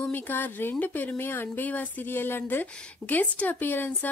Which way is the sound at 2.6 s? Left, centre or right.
Left.